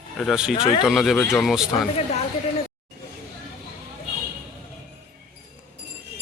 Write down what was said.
এটা শ্রী চৈতন্যদেবের জন্মস্থান।